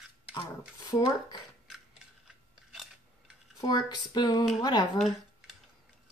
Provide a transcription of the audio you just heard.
Our fork, spoon, whatever.